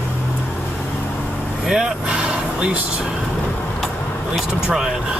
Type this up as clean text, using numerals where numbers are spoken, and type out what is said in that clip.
Yeah, at least I'm trying.